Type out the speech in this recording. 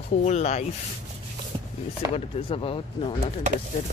Whole life. Let me see what it is about. No, not interested.